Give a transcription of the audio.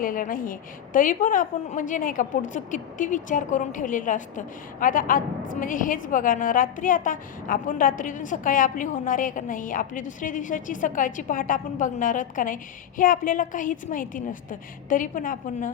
नाही आहे, तरी पण आपण म्हणजे नाही का पुढचं किती विचार करून ठेवलेलं असतं. आता आज म्हणजे हेच बघा ना, रात्री आता आपण रात्रीतून सकाळी आपली होणार आहे का नाही, आपली दुसऱ्या दिवसाची सकाळची पहाट आपण बघणार आहोत का नाही, हे आपल्याला काहीच माहिती नसतं. तरी पण आपण.